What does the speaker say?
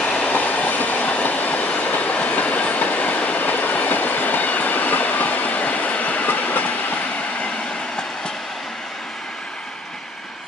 (no speech)